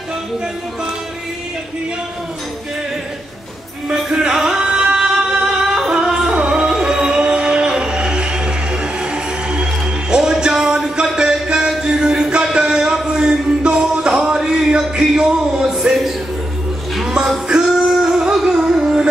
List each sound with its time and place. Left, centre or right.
3.9 s music: centre
17.8 s music: centre